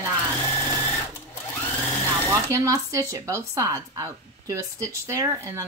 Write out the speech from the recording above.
And I walk in my stitch at both sides. I do a stitch there and then